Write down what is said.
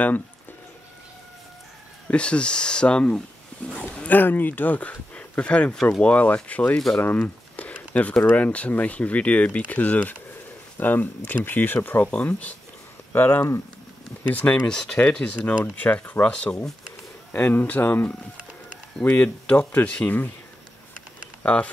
This is our new dog. We've had him for a while actually, but never got around to making video because of computer problems. But his name is Ted. He's an old Jack Russell, and we adopted him.